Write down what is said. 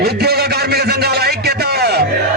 ఉద్యోగ కార్మిక సంఘాల ఐక్యత.